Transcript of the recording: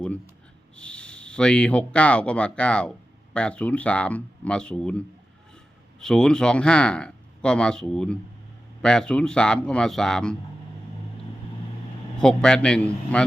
0 469 ก็มา 9 803 มา 0 025 ก็มา 0 803 ก็มา 3 681 มา